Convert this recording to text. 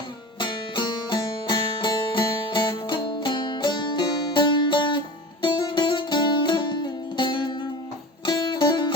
(no speech)